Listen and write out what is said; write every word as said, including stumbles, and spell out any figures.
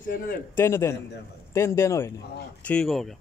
تن دن۔ تن دن۔ تن دن ہوئے نیں، ٹھیک ہو گیا۔